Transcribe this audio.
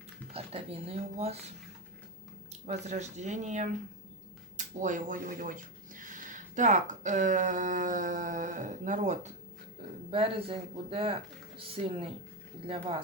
Карта війни у вас. Возрождение. Ой, ой, ой, ой. Так, народ, березень буде сильний для вас.